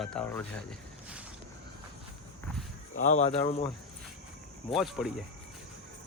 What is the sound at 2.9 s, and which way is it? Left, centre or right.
Speech, centre.